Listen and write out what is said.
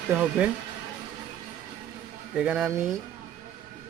হবে। এখানে আমি।